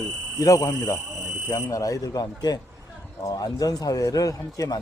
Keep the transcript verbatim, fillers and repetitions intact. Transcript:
이라고 합니다. 어, 우리 개학날 아이들과 함께 어, 안전사회를 함께 만.